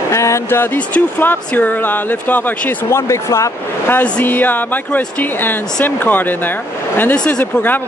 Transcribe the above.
And these two flaps here lift off. Actually, it's one big flap, has the micro SD and SIM card in there. And this is a programmable.